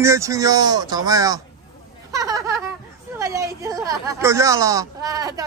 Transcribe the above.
今天青椒咋卖呀？ 4块钱一斤了。掉价了。啊，掉。